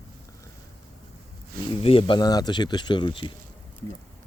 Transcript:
I wyje banana, to się ktoś przewróci. Nie.